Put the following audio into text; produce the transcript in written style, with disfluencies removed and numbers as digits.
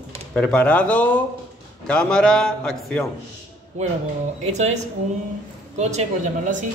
Preparado, cámara, acción. Bueno, pues esto es un coche, por llamarlo así.